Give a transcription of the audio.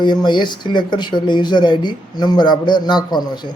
એમાં yes select કરશો એટલે user ID number આપણે નાખવાનો છે.